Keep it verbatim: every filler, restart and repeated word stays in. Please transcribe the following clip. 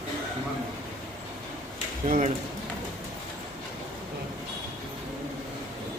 Madam.